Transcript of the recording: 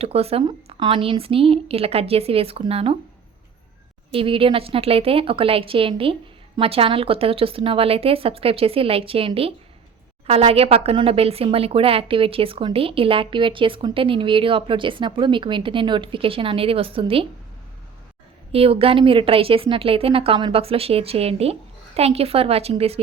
కోసం ఆనియన్స్ని ఇలా కట్ చేసి వేసుకున్నాను. ఈ వీడియో నచ్చినట్లయితే ఒక లైక్ చేయండి. మా ఛానల్ కొత్తగా చూస్తున్న వాళ్ళైతే సబ్స్క్రైబ్ చేసి లైక్ చేయండి. అలాగే పక్కనున్న బెల్ సింబల్ని కూడా యాక్టివేట్ చేసుకోండి. ఇలా యాక్టివేట్ చేసుకుంటే నేను వీడియో అప్లోడ్ చేసినప్పుడు మీకు వెంటనే నోటిఫికేషన్ అనేది వస్తుంది. ఈ ఉగ్గాని మీరు ట్రై చేసినట్లయితే నా కామెంట్ బాక్స్లో షేర్ చేయండి. Thank you for watching this.